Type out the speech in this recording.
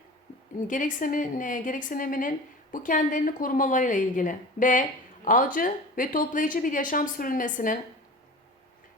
Gereksiniminin bu kendilerini korumalarıyla ilgili. B. Avcı ve toplayıcı bir yaşam sürülmesinin.